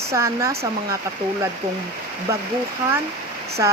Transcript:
Sana sa mga katulad kong baguhan sa